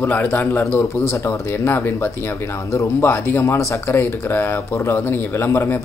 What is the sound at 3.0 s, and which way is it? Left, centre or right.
Speech, left.